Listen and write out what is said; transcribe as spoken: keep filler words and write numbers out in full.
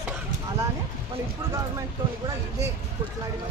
అలానే మనం ఇప్పుడు గవర్నమెంట్తో కూడా ఇదే కొట్లాడి.